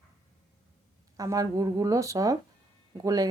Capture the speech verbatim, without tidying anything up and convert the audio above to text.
আমার গুড়গুলো সব গলে।